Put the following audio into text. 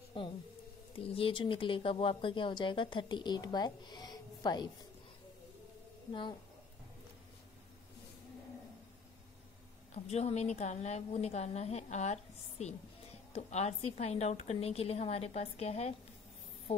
ओम। तो ये जो निकलेगा वो आपका क्या हो जाएगा 38/5। Now अब जो हमें निकालना है वो निकालना है RC। तो RC find out करने के लिए हमारे पास क्या है,